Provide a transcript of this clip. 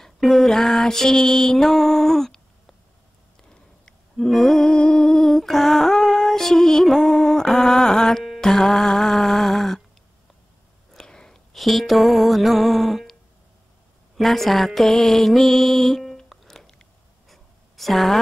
暮らしの昔もあった。人の情けに。